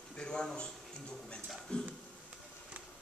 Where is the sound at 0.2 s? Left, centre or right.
Centre.